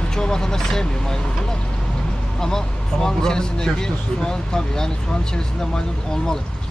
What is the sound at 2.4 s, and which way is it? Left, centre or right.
Speech, centre.